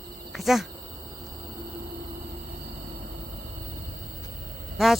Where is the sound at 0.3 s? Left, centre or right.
Centre.